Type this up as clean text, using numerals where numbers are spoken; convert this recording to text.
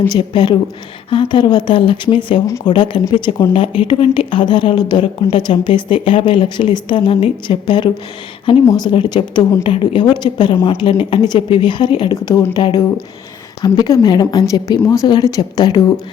చెప్పారు. ఆ తర్వాత లక్ష్మీ శవం కూడా కనిపించకుండా ఎటువంటి ఆధారాలు దొరకకుండా చంపేస్తే 50 లక్షలు ఇస్తానని చెప్పారు అని మోసగాడు చెప్తూ ఉంటాడు. ఎవరు చెప్పారు ఆ మాటలని అని చెప్పి విహారీ అడుగుతూ ఉంటాడు. అంబిక మేడం అని చెప్పి మోసగాడు చెప్తాడు.